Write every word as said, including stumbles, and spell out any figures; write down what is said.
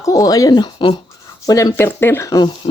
Ako, oh, ayan, oh. Oh. Walang pertel. Oh.